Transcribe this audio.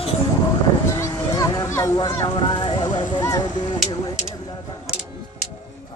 مدور دورة ولا الحبيب.